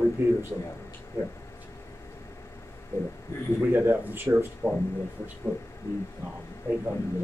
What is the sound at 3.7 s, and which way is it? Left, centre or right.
Speech, right.